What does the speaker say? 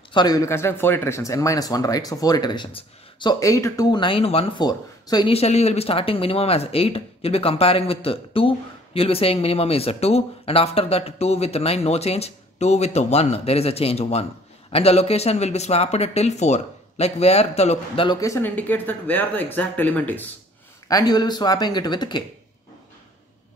Sorry, you will be considering 4 iterations, n minus 1, right? So 4 iterations. So 8, 2, 9, 1, 4. So initially you will be starting minimum as 8. You'll be comparing with 2. You'll be saying minimum is 2, and after that 2 with 9, no change. 2 with 1, there is a change 1. And the location will be swapped till 4, like where the location indicates that where the exact element is, and you will be swapping it with k.